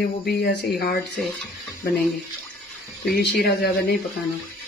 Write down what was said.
वो भी ऐसे ही हार्ड से बनेंगे। तो ये शीरा ज़्यादा नहीं पकाना।